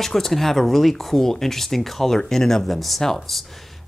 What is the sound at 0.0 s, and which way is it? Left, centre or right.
Speech, centre.